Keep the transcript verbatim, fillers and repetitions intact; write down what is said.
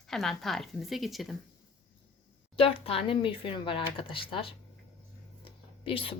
Hemen tarifimize geçelim. dört tane milföyüm var arkadaşlar. Bir su